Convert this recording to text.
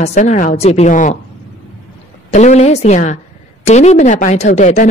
ဆင်းလာတာကိုကြည့်ပြီးတော့ ဘလို့လဲဆရာ၊ ဒီနေ့မနက်ပိုင်းထုတ်တဲ့တန်